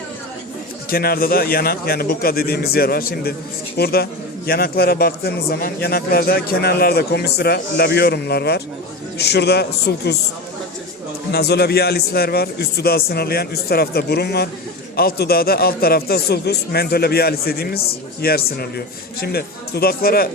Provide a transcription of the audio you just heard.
Kenarda da yanak, yani bucca dediğimiz yer var. Şimdi burada yanaklara baktığımız zaman yanaklarda kenarlarda commissura labiorumlar var. Şurada sulcus nasolabialisler var. Üst dudağı sınırlayan üst tarafta burun var. Alt dudağı da alt tarafta sulcus mentolabialis dediğimiz yer sınırlıyor. Şimdi dudaklara